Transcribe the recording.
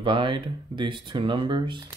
Divide these two numbers.